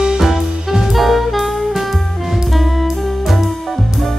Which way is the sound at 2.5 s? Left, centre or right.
Centre.